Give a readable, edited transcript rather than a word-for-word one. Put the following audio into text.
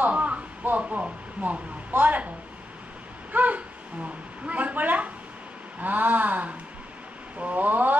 ପ ପ ମ ପ ଲେଖ। ହଁ, ମନେ ପଡ଼ିଲା? ହଁ, ପ।